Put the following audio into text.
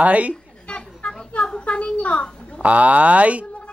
Ay. Buksan ninyo. Ay.